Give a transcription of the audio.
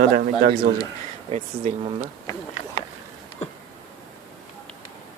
Demek daha güzel olacak. Evet, siz de bunu da.